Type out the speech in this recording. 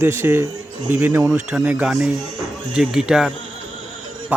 দেশে বিভিন্ন অনুষ্ঠানে গানে যে গিটার।